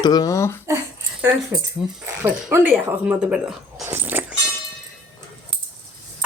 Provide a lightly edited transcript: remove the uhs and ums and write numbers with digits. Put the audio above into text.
ఉండి, ఒక ముద్ద పెడదాం.